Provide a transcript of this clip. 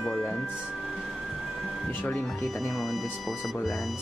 Lens. Usually makita nimo ang disposable lens.